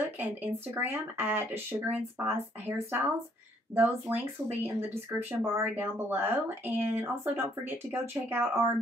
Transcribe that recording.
And Instagram @sugarandspicehairstyles. Those links will be in the description bar down below. And also don't forget to go check out our